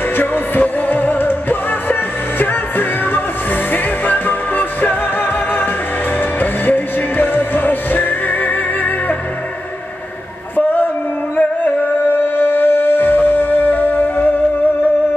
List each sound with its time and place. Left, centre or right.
0.2 s music: left
11.3 s music: left